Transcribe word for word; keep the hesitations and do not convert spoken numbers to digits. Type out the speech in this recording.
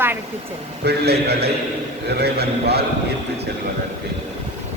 அழைத்துச் செல்ல. பிள்ளைகளை இறைவன்பால் ஈர்த்துச் செல்வதற்கு.